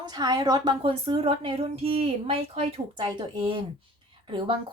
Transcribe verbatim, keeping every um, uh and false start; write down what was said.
ต้องใช้รถบางคนซื้อรถในรุ่นที่ไม่ค่อยถูกใจตัวเอง หรือบาง